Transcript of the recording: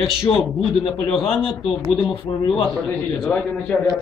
Якщо буде наполягання, то будемо формулювати таку тезу. Подождите, Давайте вначале.